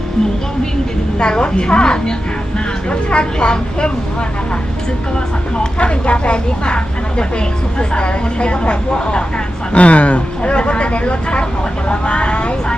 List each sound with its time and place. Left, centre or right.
1.2 s speech: left
5.5 s speech: left
9.7 s speech: left
10.5 s speech: left